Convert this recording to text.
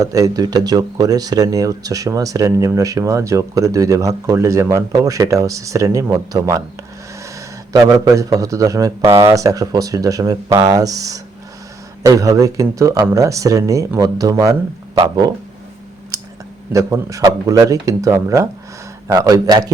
এই দুইটা যোগ করে শ্রেণী উচ্চসীমা শ্রেণী নিম্নসীমা যোগ করে দুই দিয়ে ভাগ করলে যে মান পাবো সেটা হচ্ছে শ্রেণী মধ্যমান। তো আমরা পেয়েছি 75.5, 125.5, এইভাবে কিন্তু আমরা শ্রেণী মধ্যমান পাবো। দেখুন সবগুলারই কিন্তু আমরা ওই একই।